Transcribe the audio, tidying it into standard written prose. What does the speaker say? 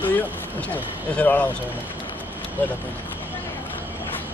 यसरी अडाउँछ। पहिला पहिला।